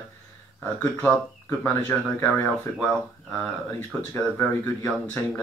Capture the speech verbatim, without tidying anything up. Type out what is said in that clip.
Uh, good club, good manager, know Gary Alford well, uh, and he's put together a very good young team now.